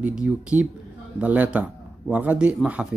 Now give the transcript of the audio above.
Did you keep the letter? Warqadii ma xafid?